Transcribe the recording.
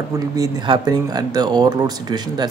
What will be happening at the overload situation?